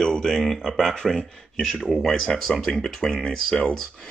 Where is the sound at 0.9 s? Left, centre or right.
Left.